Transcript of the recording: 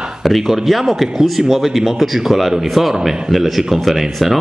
Ricordiamo che Q si muove di moto circolare uniforme nella circonferenza, no?